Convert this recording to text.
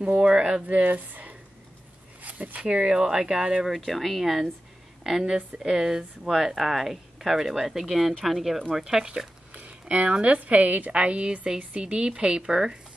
More of this material I got over at Joann's, and this is what I covered it with. Again, trying to give it more texture. And on this page, I used a CD paper.